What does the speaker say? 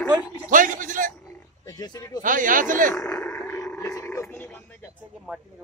थोड़ी के पिछले। जेसीबी के हाँ, यहाँ से ले। जेसीबी के उसमें नहीं बांधने क्या? ये माटी।